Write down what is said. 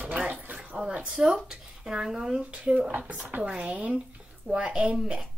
Let all that soaked, and I'm going to explain what a mix.